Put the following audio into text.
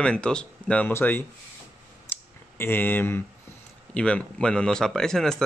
Elementos, le damos ahí. Y bueno, nos aparecen estas.